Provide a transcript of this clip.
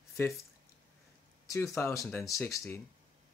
5th, 2016.